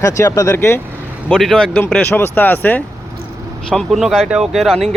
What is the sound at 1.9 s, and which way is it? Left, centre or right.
Speech, left.